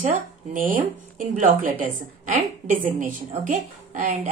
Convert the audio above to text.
Name in block letters and designation. Okay, and